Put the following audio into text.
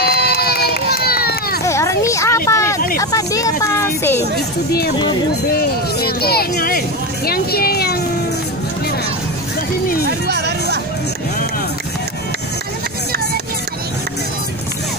Orang ni apa? Apa D apa C? Itu dia abu-abu B. Yang C yang merah. Sini. Baru ah.